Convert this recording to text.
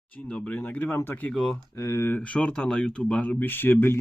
Dzień dobry, nagrywam takiego shorta na YouTube'a, żebyście byli.